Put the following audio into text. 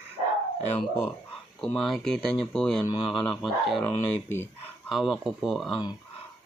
Ayan po. Kung makikita nyo po yan, mga kalakwaterong Noypi, hawak ko po ang